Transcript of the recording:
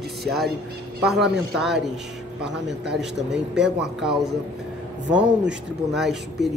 Judiciário, parlamentares também pegam a causa, vão nos tribunais superiores.